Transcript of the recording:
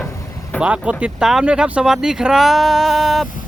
ฝากกดติดตามด้วยครับ สวัสดีครับ